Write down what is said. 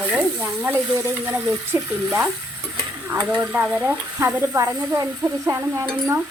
ഞങ്ങളിതുവരെ ഇങ്ങനെ വെച്ചിട്ടില്ല. അതുകൊണ്ട് അവർ പറഞ്ഞതനുസരിച്ചാണ് ഞാനിന്ന്.